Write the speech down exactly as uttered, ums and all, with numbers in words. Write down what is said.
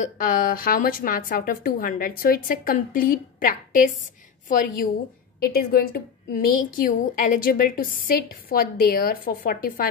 uh, how much marks out of two hundred. So it's a complete practice for you. It is going to make you eligible to sit for there for forty-five.